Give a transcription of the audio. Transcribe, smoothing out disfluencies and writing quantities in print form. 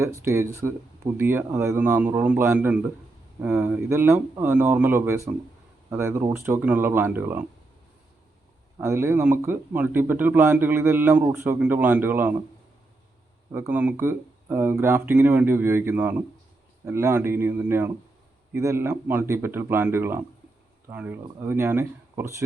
Stages പുതിയ, അതായത് 400ഓളം plant ഉണ്ട്. ഇതെല്ലാം നോർമൽ ഒബേസം, അതായത് റൂട്ട് സ്റ്റോക്കിനുള്ള പ്ലാന്റുകളാണ്. അതിൽ നമുക്ക് മൾട്ടിപെറ്റൽ പ്ലാന്റുകൾ, ഇതെല്ലാം റൂട്ട് സ്റ്റോക്കിൻ്റെ പ്ലാന്റുകളാണ്. അതൊക്കെ നമുക്ക് ഗ്രാഫ്റ്റിങ്ങിന് വേണ്ടി ഉപയോഗിക്കുന്നതാണ്. എല്ലാം അഡീനിയം തന്നെയാണ്. ഇതെല്ലാം മൾട്ടിപെറ്റൽ പ്ലാന്റുകളാണ് താഴെയുള്ളത്. അത് ഞാൻ കുറച്ച്.